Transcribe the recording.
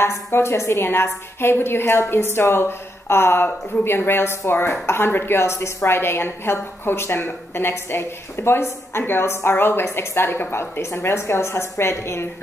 Go to a city and ask, hey, would you help install Ruby on Rails for 100 girls this Friday and help coach them the next day? The boys and girls are always ecstatic about this, and Rails Girls has spread in